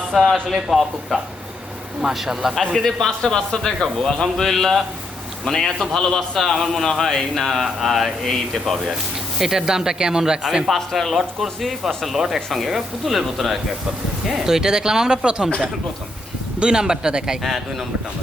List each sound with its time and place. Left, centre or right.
0.5 s speech: centre
2.0 s speech: centre
2.7 s speech: centre
3.2 s speech: centre
9.4 s speech: centre
10.8 s speech: centre; by 15.4 s right
16.6 s speech: right